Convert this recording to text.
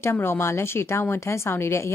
တပ်မတော်မှာလက်ရှိတာဝန်ထမ်းဆောင်နေတဲ့